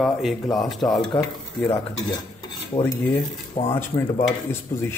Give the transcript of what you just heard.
एक गिलास डालकर ये रख दिया और ये 5 मिनट बाद इस पोजीशन।